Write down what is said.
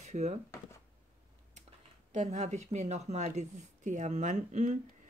Für. Dann habe ich mir nochmal dieses Diamanten.